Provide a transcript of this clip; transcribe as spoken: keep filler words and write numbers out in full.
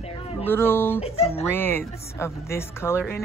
Little threads of this color in